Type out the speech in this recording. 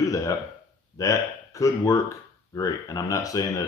Do that, that could work great. And I'm not saying that.